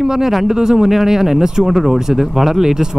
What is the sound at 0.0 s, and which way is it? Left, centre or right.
Speech, centre.